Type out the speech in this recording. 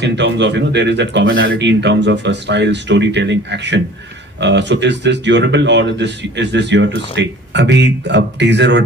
In terms of, there is that commonality in terms of style, storytelling, action. So is this durable or is this here to stay? अभी अब teaser और।